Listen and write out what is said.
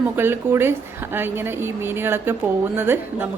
മുകളിൽ കൂടി ഇങ്ങനെ ഈ മീനുകളൊക്കെ പോകുന്നത് നമുക്ക്.